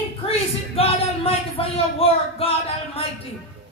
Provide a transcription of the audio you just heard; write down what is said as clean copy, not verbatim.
Increase it, God Almighty, for your work, God Almighty.